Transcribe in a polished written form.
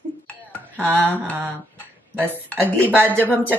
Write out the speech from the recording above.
हाँ हाँ, बस अगली बार जब हम।